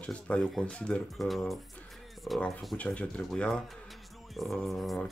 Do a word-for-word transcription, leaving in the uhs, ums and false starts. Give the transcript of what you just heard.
Acesta eu consider că am făcut ceea ce trebuia.